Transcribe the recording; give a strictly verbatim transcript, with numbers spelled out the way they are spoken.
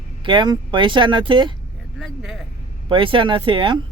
કેમ, પૈસા નથી? એટલે જ ને. પૈસા નથી એમ?